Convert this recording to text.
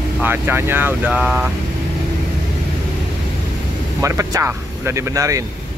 Kacanya udah kemarin pecah, udah dibenarin.